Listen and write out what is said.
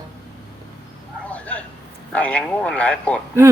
เอาอย่างงูมันหลายโพด